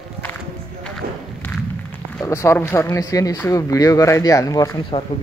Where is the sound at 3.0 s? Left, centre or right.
Left.